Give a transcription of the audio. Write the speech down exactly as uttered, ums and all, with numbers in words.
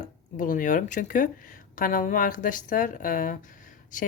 bulunuyorum. Çünkü kanalıma arkadaşlar şey.